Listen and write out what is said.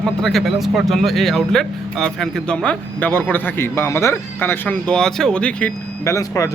তাপমাত্রাকে balance করার জন্য এই আউটলেট ফ্যান কিন্তু আমরা ব্যবহার করে থাকি, বা আমাদের কানেকশন দেওয়া আছে অধিক হিট ব্যালেন্স করার জন্য।